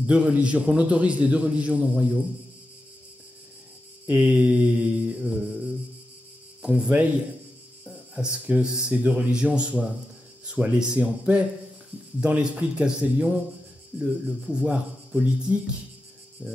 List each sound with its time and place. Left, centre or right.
0.0 s a man's voice: right
4.1 s a man's voice: right
6.8 s a man's voice: right
7.8 s a sound: right
8.6 s speech: centre
8.9 s a man's voice: right
16.4 s cricket: right